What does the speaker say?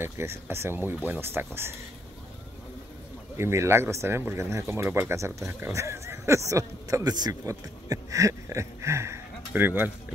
Que hacen muy buenos tacos. Y milagros también, porque no sé cómo le voy a alcanzar todas esas cabras. Es un montón de cipote. Pero igual.